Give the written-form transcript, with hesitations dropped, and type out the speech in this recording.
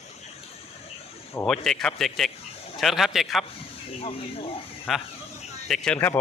โอ้โหเจ๊กครับเจ๊กเจ๊กเชิญครับเจ๊กครับ ฮะ เจ๊กเชิญครับผม